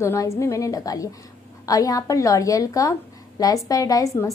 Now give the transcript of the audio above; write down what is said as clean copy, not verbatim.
दोनों आइज़ में मैंने लगा लिया। और यहाँ पर लॉरियल का लाइस पैराडाइज।